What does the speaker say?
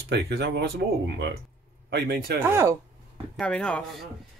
Because otherwise the water wouldn't work. Oh, you mean turn it? Oh, going off.